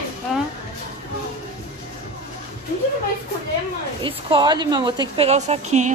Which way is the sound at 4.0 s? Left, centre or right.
Right.